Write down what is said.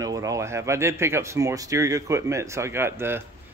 Know what all I have. I did pick up some more stereo equipment, so I got the